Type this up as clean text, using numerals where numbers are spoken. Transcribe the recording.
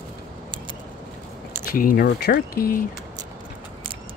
Keener turkey.